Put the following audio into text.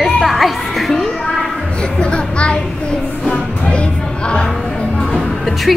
Where's the ice cream? The ice cream is on the tree.